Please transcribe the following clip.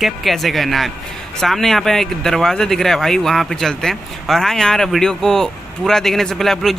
कैसे करना है। सामने यहाँ पे एक दरवाज़ा दिख रहा है भाई, वहाँ पे चलते हैं। और हाँ यार, वीडियो को पूरा देखने से पहले आप लोग